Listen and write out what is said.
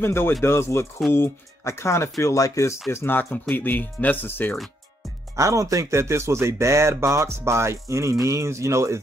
Even though it does look cool, I kind of feel like it's not completely necessary. I don't think that this was a bad box by any means. You know,